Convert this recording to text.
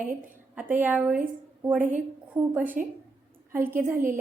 आहेत. आता यावेळेस वडे हे खूप असे हलके झालेले.